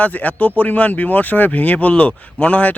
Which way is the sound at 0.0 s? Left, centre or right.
Left.